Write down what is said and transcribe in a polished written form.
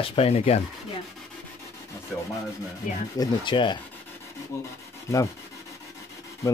Chest pain again. Yeah. That's the old man, isn't it? Yeah. In the chair. No.